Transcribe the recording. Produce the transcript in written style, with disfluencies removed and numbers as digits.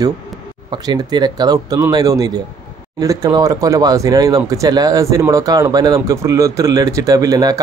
പക്ഷേ ഇതിന്റെ തിരക്കഥ ഒട്ടും നന്നായി തോന്നിയില്ല. എടുക്കുന്ന ഓരോ കൊലപാതക സീനാണെങ്കിൽ നമുക്ക് ചില സിനിമകളൊക്കെ കാണുമ്പോൾ തന്നെ നമുക്ക് ഫുള്ള് ത്രില്ലടിച്ചിട്ട് വില്ലനെ.